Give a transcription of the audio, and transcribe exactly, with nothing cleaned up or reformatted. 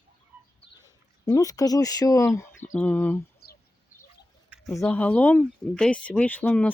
Ну, скажу, що е, загалом десь вийшло на